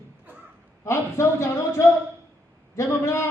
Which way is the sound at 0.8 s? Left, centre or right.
Left.